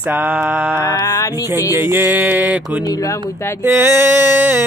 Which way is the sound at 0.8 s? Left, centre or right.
Left.